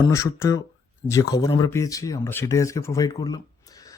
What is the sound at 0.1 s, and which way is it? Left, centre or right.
Speech, centre.